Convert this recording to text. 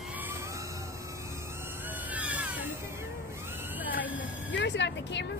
Yours got the camera.